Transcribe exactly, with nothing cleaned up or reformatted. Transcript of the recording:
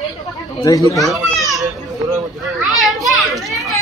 Jai Hind.